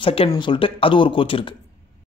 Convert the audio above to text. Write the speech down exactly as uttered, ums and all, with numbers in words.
செகண்ட்னு சொல்லிட்டு அது ஒரு கோச் இருக்குது.